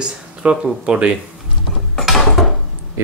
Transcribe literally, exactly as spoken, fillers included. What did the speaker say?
Throttle body.